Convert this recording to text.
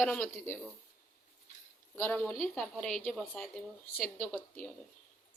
গরম হতে দেবো। গরম হলে তারপরে এই যে বসায় দেবো, সেদ্ধ করতে হবে।